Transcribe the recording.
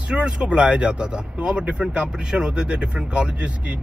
Students को बुलाया जाता था। तो वहाँ पर डिफरेंट कंपटीशन होते थे डिफरेंट कॉलेजेस की।